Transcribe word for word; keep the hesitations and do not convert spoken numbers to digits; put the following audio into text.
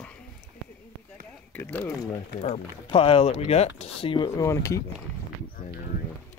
Good load. Our pile that we got to see what we want to keep.